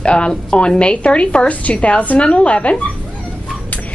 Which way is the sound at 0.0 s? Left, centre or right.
Left.